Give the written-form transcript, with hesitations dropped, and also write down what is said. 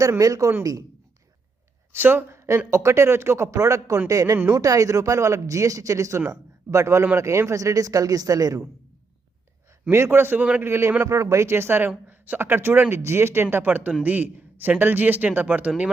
మేల్కోండి. So నేను ఒకటే రోజుకి ఒక ప్రోడక్ట్ కొంటే నేను 105 రూపాయలు వాళ్ళకి జిఎస్టీ చెల్లిస్తున్నా. బట్ వాళ్ళు మనకు ఏం ఫెసిలిటీస్ కలిగిస్తలేరు. మీరు కూడా సూపర్ మార్కెట్కి వెళ్ళి ఏమైనా ప్రోడక్ట్ బై చేస్తారేమో. సో అక్కడ చూడండి, జిఎస్టీ ఎంత పడుతుంది, సెంట్రల్ జిఎస్టీ ఎంత పడుతుంది.